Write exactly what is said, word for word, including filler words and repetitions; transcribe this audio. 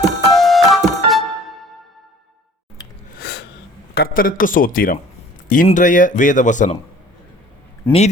கர்த்தருக்கு சோத்திரம். இன்றைய வேதவசனம். நீதி.